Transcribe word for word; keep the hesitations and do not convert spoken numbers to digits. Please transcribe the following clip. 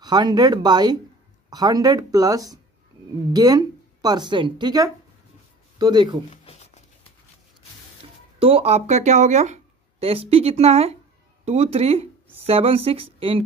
Hundred by hundred plus gain percent, ठीक है। तो देखो तो आपका क्या हो गया, तो एस पी कितना है two three seven six in.